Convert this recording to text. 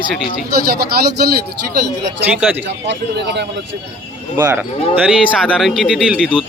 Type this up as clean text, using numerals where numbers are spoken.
सिटीची. दुधाची आता कालच झाली ती, चिकच आहे तिला. चिकच आहे. 4-5 लिटर एका टायमाला चिक आहे. बरं, तरी साधारण किती दिल ती दूध?